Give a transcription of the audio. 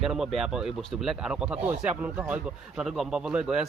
সেইকাৰণে মই বেয়া পাওঁ এই বস্তুবিলাক। আৰু কথাটো হৈছে, আপোনালোকে হয় তাতে গম পাবলৈ গৈ আছে।